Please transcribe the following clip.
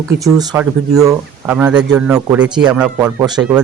কিছু short video আপনাদের জন্য করেছি, আমরা পরপর সেগুলো।